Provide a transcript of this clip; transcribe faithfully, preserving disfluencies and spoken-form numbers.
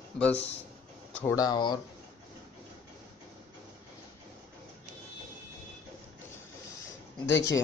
बस थोड़ा और। देखिए।